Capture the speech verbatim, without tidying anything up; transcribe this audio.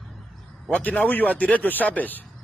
Wakina huyu ati Rachel Shebesh.